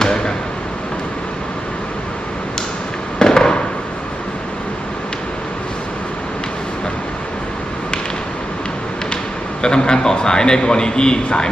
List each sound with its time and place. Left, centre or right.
0.0 s basketball bounce: left
3.2 s a sound: left
9.6 s a man's voice: left